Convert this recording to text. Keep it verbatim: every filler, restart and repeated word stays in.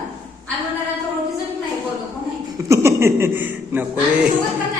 आम्ही म्हणणार आमच्या ओळखीचं नाही पोरगं कोण आहे? नको. आमच्यासोबत पण.